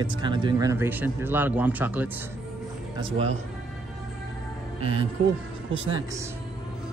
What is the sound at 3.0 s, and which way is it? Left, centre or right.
Speech, centre.